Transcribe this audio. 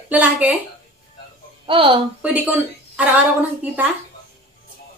Lalaki? Oo. Pwede ko araw-araw ko nakikita?